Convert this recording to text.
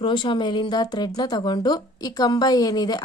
Crochet ಮೇಲಿಂದ ಥ್ರೆಡ್ನ ತಗೊಂಡು ಈ ಕಂಬ ಏನಿದೆ.